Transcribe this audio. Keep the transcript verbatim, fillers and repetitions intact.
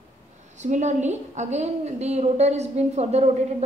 Similarly, again the rotor is been further rotated by